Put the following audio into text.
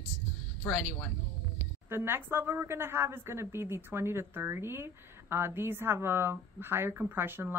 For anyone. The next level we're going to have is going to be the 20 to 30. These have a higher compression level.